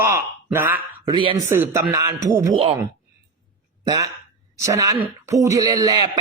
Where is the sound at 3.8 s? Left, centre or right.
Centre.